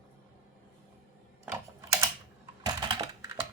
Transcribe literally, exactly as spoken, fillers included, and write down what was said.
(no speech)